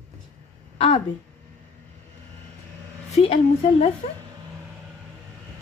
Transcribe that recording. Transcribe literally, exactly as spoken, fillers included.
A B. في المثلث.